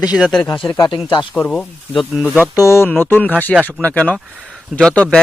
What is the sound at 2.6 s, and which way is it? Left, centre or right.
Speech, left.